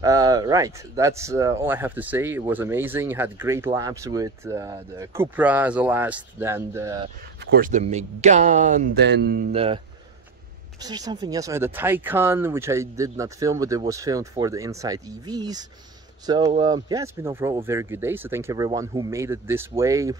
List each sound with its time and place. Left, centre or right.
0.0 s speech: centre
7.5 s speech: right
10.8 s speech: centre